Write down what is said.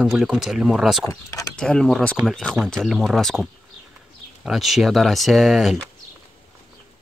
كنقول لكم تعلموا راسكم، تعلموا راسكم الاخوان، تعلموا راسكم، راه هادشي هذا راه ساهل.